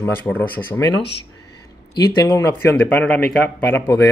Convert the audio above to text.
Más borrosos o menos. Y tengo una opción de panorámica para poder